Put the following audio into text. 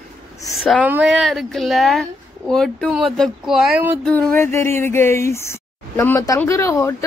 செமையா இருக்குல்ல, ஒட்டுமொத்த கோயம்புத்தூருமே தெரியுது கைஸ். நம்ம தங்குற ஹோட்டல்.